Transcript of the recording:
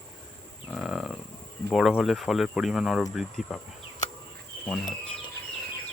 বড় হলে ফলের পরিমাণ আরও বৃদ্ধি পাবে মনে হচ্ছে।